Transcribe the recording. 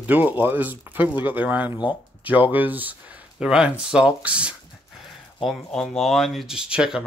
Do it like there's people who got their own joggers, their own socks online. You just check them.